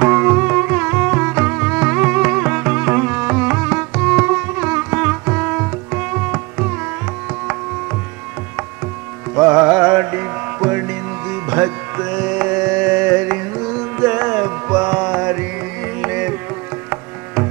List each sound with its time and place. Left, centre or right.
0.0 s music: right; by 2.4 s centre
2.4 s music: right
9.3 s music: right
12.5 s carnatic music: centre
13.9 s music: right
16.0 s carnatic music: centre